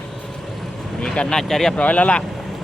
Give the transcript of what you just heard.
นี่ก็น่าจะเรียบร้อยแล้วล่ะ